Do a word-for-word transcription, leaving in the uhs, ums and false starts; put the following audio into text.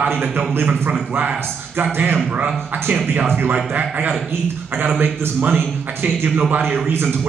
That don't live in front of glass. Goddamn, bruh, I can't be out here like that. I gotta eat. I gotta make this money. I can't give nobody a reason to.